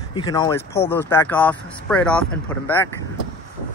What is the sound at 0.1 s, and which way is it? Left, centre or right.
Speech, centre.